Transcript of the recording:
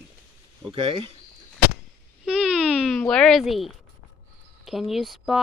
Okay? Where is he? Can you spot?